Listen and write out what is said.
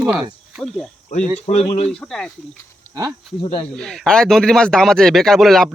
ওই ছোলই মুলই। হ্যাঁ, 300 টাকা কিলো। আরে নদীর মাছ দাম আছে, বেকার বলে লাভ।